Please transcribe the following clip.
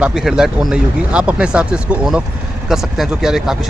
आपकी headlight on नहीं होगी। आप अपने हिसाब से इसको ऑन ऑफ कर सकते हैं, जो कि यार काफ़ी।